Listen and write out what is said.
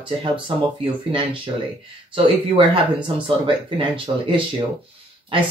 To help some of you financially. So if you were having some sort of a financial issue, I